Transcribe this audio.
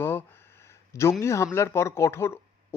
জঙ্গি হামলার পর কঠোর।